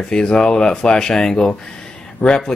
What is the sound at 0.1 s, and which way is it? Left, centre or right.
Speech, left.